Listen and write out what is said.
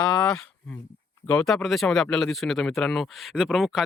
गवता प्रदेशामध्ये आपल्याला दिसून येतो मित्रांनो. याचं प्रमुख.